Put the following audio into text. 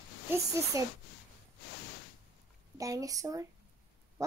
This is a dinosaur.